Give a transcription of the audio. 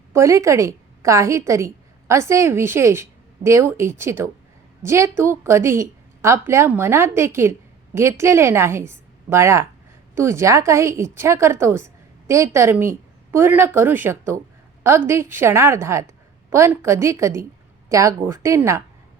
पलीकडे काहीतरी असे विशेष देऊ इच्छितो, जे तू कधीही आपल्या मनात देखील घेतलेले नाहीस. बाळा, तू ज्या काही इच्छा करतोस ते तर मी पूर्ण करू शकतो अगदी क्षणार्धात, पण कधीकधी त्या गोष्टींना.